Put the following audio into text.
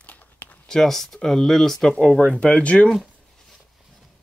Just a little stop over in Belgium.